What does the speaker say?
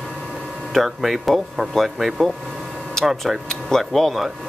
Dark maple or black maple, oh, I'm sorry, black walnut.